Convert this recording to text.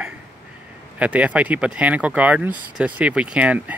At the FIT Botanical Gardens to see if we can't